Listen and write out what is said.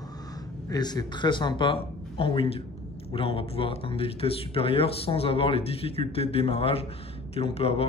Et c'est très sympa en wing, où là on va pouvoir atteindre des vitesses supérieures sans avoir les difficultés de démarrage que l'on peut avoir.